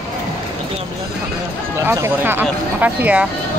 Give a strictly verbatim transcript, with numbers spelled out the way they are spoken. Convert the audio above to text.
Nanti ngambilnya di sana ya, sebelah pisang goreng itu Oke, ha, ya. makasih ya.